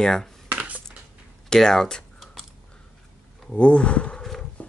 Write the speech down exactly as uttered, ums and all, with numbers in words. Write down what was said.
Yeah. Get out. Ooh.